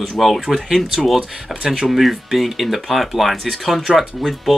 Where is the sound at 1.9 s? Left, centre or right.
Centre.